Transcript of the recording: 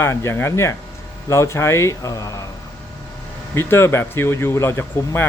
านอย่างนั้นเนี่ย เราใช้ มิเตอร์แบบ TOU เราจะคุ้มมาก